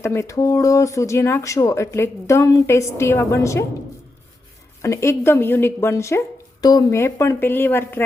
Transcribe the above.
તમે થોડો સૂજી નાખશો એટલે એકદમ ટેસ્ટી એવા બનશે અને એકદમ યુનિક બનશે. તો મેં પણ પહેલી વાર ટ્રાય.